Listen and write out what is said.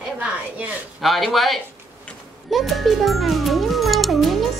Bye bye nha. Rồi chuẩn bị. Nếu thích video này hãy nhấn like và nhớ nhấn.